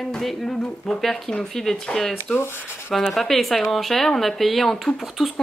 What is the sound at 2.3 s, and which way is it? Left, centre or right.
Speech, left.